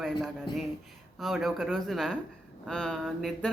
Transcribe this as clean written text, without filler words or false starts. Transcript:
లాగానే ఆవిడ ఒక రోజున నిద్ర.